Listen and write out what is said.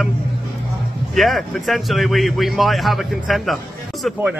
Yeah, potentially we might have a contender. Also point